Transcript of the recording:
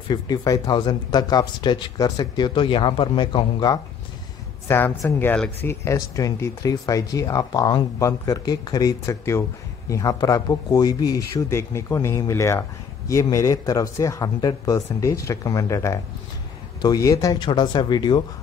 55,000 तक आप स्ट्रेच कर सकते हो, तो यहाँ पर मैं कहूँगा Samsung Galaxy S23 5G आप आंख बंद करके ख़रीद सकते हो। यहाँ पर आपको कोई भी इश्यू देखने को नहीं मिलेगा। ये मेरे तरफ से 100% रिकमेंडेड है। तो ये था एक छोटा सा वीडियो।